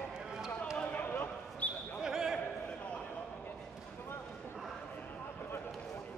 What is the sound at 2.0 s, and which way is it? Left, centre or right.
Basketball bounce, centre.